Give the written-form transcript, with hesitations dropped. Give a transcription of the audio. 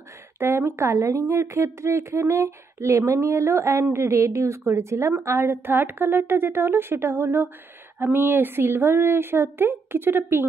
তাই আমি কালারিংয়ের ক্ষেত্রে এখানে lemon yellow and red use করেছিলাম। আর থার্ড কালারটা যেটা হলো সেটা হলো আমি সিলভারের সাথে কিছুটা পিঙ্ক।